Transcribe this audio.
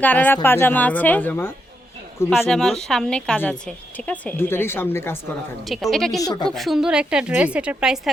গারারা পাজামা আছে, পাজামা, পাজামার সামনে কাজ আছে, ঠিক আছে? দুটারই সামনে কাজ করা থাকবে। ঠিক আছে। এটা কিন্তু খুব সুন্দর একটা ড্রেস, এটার প্রাইস।